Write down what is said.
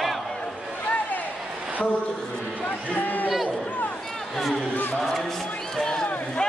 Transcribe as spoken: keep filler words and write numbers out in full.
First degree, junior boys, ages nine, ten, and